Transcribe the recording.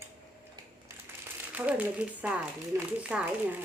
เขาเอิ้นว่าพิซซ่าดิน้องพิซซ่าอีหยัง